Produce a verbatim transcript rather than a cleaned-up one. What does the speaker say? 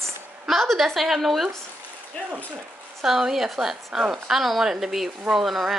My other desk ain't have no wheels. Yeah, I'm saying. So yeah, flats. I don't, I don't want it to be rolling around.